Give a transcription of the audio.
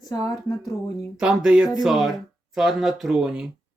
Цар на троні. Там, де є цар, Царює. цар на троні.